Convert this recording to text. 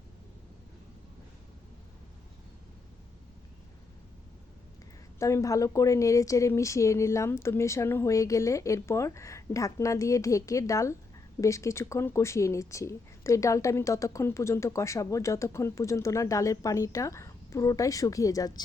তো আমি ভালো করে নেড়ে চেড়ে মিশিয়ে নিলাম। তো মেশানো হয়ে গেলে এরপর ঢাকনা দিয়ে ঢেকে ডাল বেশ কিছুক্ষণ কষিয়ে নিচ্ছি। তো এই ডালটা আমি ততক্ষণ পর্যন্ত কষাবো যতক্ষণ পর্যন্ত না ডালের পানিটা পুরোটাই শুকিয়ে যাচ্ছে।